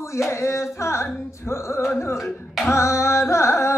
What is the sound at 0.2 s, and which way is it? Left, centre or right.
Music, left.